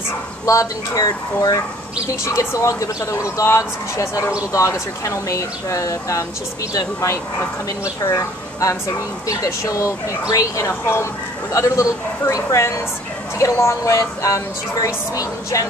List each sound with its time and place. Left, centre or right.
0.5 s speech: left
2.2 s speech: left
6.7 s speech: left
7.8 s a woman's voice: left
13.9 s speech: left